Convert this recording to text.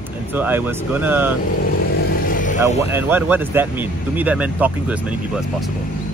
And so I was gonna, and what does that mean? To me, that meant talking to as many people as possible.